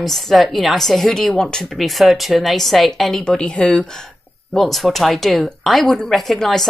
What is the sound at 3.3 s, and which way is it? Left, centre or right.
Speech, centre.